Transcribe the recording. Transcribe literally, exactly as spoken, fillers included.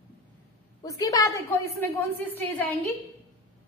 उसके बाद देखो इसमें कौन सी स्टेज आएंगी।